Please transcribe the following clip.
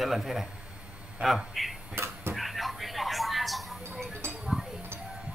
Lên thế này. Thấy không?